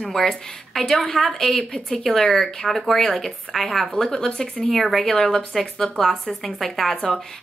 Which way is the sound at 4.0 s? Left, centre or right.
Centre.